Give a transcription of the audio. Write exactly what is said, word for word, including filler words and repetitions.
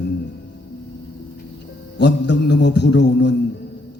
언덕 너머 불어오는.